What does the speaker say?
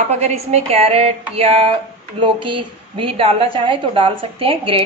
आप अगर इसमें कैरेट या लौकी भी डालना चाहें तो डाल सकते हैं ग्रेट।